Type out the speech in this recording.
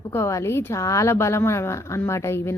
చాలా బలం అన్నమాట ఇవి.